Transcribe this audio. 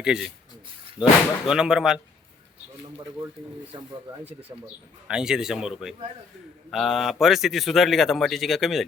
KG. दोन number माल? दोन नंबर गोल्टी 100, 80 ते 100 रुपये. 80 ते 100 रुपये. परिस्थिती सुधारली का तंबाटीची का कमी झाली?